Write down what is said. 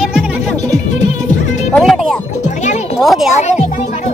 اوہ وی ٹٹ گیا، ہو گیا۔